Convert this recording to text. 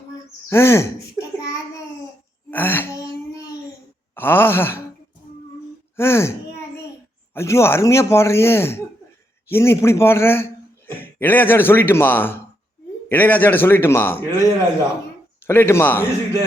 ஆ. காதல் என்னை. ஆஹா. ஆ. ஐயோ, அருமையாக பாடுறியே. என்ன இப்படி பாடுற? இளையராஜாட்ட சொல்லிட்டுமா? இளையராஜாட்ட சொல்லிட்டுமா? இளையராஜா. சொல்லிட்டுமா? மியூசிக்.